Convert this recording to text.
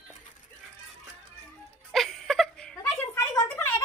Hwnkhe chwng sari joldi phano.